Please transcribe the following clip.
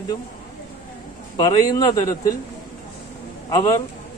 പറയുന്ന തരത്തിൽ അവർ.